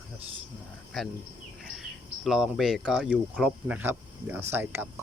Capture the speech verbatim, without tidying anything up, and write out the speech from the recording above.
แผ่น รองเบรกก็อยู่ครบนะครับ เดี๋ยวใส่กลับ